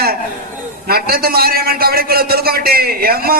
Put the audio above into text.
நட்டத்து மாரியம்மன் கபடி குழு துலுக்கப்பட்டி எம்.